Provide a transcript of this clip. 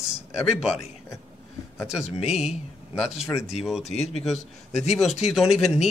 Everybody. Not just me. Not just for the devotees, because the devotees don't even need.